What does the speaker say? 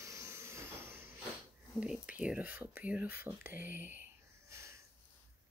Be a beautiful, beautiful day.